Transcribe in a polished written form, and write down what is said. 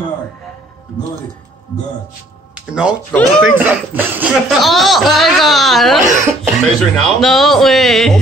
No, the whole thing's up. Oh my god. Measure now? No way.